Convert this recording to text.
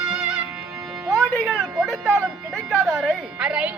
கோடிகள் கொடுத்தாலும் கிடைக்காத அறை. அறை.